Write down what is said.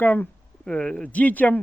Дітям.